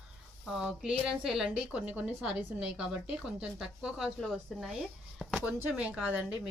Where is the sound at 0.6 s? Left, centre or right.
Centre.